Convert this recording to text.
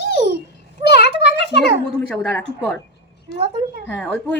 তুমি এত বদমাশ কেন? মধু মধু মিশাবো, দাঁড়া, চুপ কর। মধু? হ্যাঁ, অল্প।